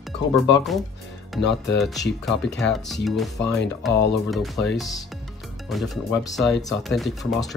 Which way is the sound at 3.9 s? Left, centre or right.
Left.